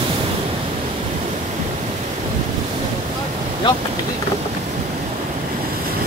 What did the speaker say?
Ja, precis.